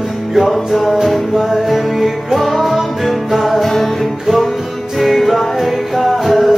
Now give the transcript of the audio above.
ยอมจากไป พร้อมน้ำตาเป็นคนที่ไร้ค่า